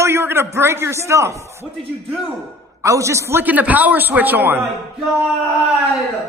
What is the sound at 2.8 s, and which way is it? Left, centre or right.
Speech, right.